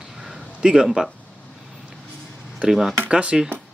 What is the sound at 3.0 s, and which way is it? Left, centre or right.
Speech, right.